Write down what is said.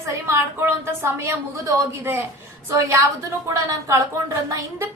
ಸರಿ ಮಾಡ್ಕೊಳ್ಳುವಂತ ಸಮಯ ಮುಗಿದು ಹೋಗಿದೆ. ಸೊ ಯಾವ್ದನ್ನು ಕೂಡ ನಾನು ಕಳ್ಕೊಂಡ್ರನ್ನ ಹಿಂದೆ.